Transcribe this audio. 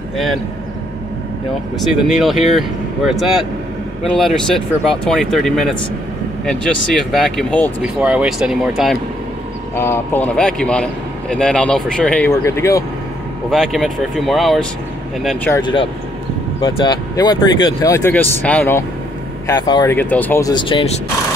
And you know, we see the needle here where it's at. I'm gonna let her sit for about 20-30 minutes and just see if vacuum holds before I waste any more time pulling a vacuum on it. And then I'll know for sure, hey, we're good to go. We'll vacuum it for a few more hours and then charge it up. But it went pretty good. It only took us, I don't know, half hour to get those hoses changed.